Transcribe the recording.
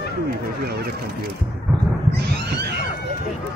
录影回去还会再看第二次。